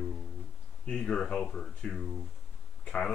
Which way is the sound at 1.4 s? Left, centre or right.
Centre.